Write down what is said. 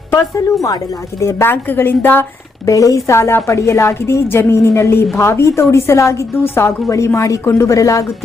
ಫಸಲು ಮಾಡಲಾಗಿದೆ. ಬ್ಯಾಂಕ್ಗಳಿಂದ ಬೆಳೆ ಸಾಲ ಪಡೆಯಲಾಗಿದೆ. ಜಮೀನಿನಲ್ಲಿ ಬಾವಿ ತೋಡಿಸಲಾಗಿದ್ದು ಸಾಗುವಳಿ ಮಾಡಿಕೊಂಡು ಬರಲಾಗುತ್ತಿದೆ.